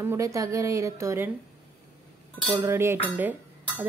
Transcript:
നമ്മുടെ തകരയില തോരൻ ഇപ്പോൾ റെഡി ആയിട്ടുണ്ട്. അത്.